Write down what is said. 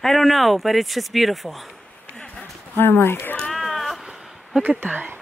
I don't know, but it's just beautiful. I'm like, look at that.